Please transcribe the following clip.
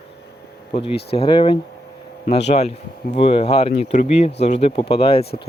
По 200 гривень. На жаль, в гарній трубі завжди попадається.